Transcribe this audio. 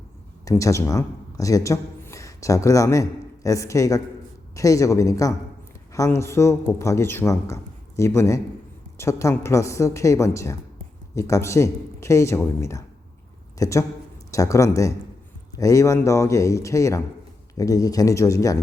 등차 중항. 아시겠죠? 자, 그 다음에 SK가 K제곱이니까 항수 곱하기 중항값 2분의 첫항 플러스 K번째 항. 이 값이 K제곱입니다. 됐죠? 자, 그런데 A1 더하기 AK랑 여기 이게 괜히 주어진 게 아닙니다.